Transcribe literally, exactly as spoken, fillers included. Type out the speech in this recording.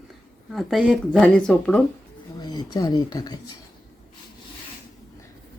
आता एक झाली चोपडून, चारही टाकायची.